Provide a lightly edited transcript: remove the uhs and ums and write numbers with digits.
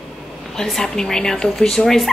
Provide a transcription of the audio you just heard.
What is happening right now? The resort is